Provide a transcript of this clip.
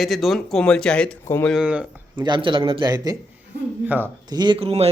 ते दोन कोमलचे आहेत. कोमल म्हणजे आमच्या लग्नातले आहेत ते. हां, तर ही एक रूम आहे.